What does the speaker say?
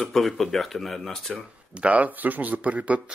За първи път бяхте на една сцена? Да, всъщност за първи път.